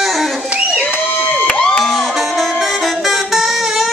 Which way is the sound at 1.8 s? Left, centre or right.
Centre.